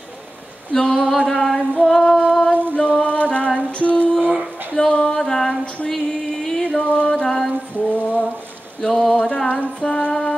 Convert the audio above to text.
Lord, I'm one, Lord, I'm two, Lord, I'm three, Lord, I'm four, Lord, I'm five.